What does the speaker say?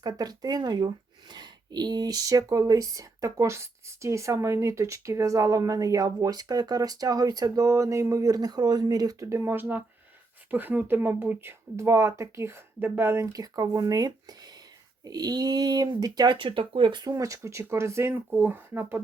Скатертиною. І ще колись також з тієї самої ниточки в'язала, в мене є авоська, яка розтягується до неймовірних розмірів. Туди можна впихнути, мабуть, два таких дебеленьких кавуни. І дитячу таку, як сумочку чи корзинку на